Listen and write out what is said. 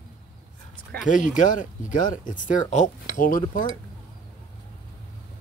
It's cracking. Okay, you got it. You got it. It's there. Oh, pull it apart.